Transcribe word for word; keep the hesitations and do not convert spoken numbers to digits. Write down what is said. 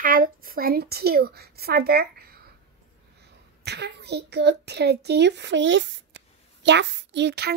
Have fun too, Father. Can we go to the zoo, please? Yes, you can.